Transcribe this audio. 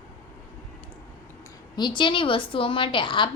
નીચેની વસ્તુઓ માટે.